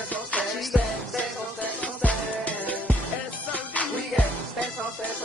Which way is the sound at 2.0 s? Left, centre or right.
Left.